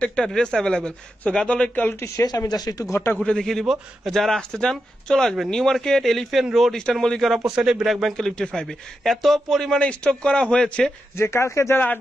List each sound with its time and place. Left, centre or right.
0.2 s speech: centre
2.1 s speech: left
2.8 s a man's voice: left
3.2 s speech: centre
7.4 s speech: centre
9.8 s speech: centre
11.1 s a man's voice: left